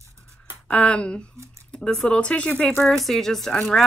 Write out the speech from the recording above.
This little tissue paper, so you just unwrap.